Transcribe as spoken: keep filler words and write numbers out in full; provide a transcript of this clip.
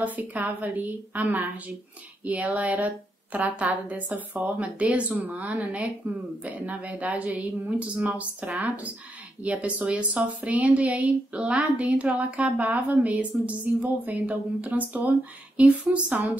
Ficava ali à margem e ela era tratada dessa forma desumana, né? Com, na verdade, aí muitos maus tratos, e a pessoa ia sofrendo e aí lá dentro ela acabava mesmo desenvolvendo algum transtorno em função.